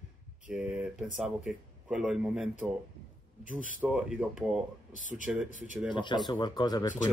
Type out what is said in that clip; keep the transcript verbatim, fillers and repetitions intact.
Che pensavo che quello è il momento giusto e dopo succede, succedeva È successo qualcosa per cui